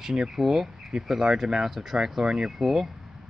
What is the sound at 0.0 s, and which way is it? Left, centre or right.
Speech, centre.